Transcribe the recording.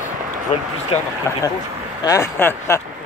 Je vois le plus qu'un marqué dépôt.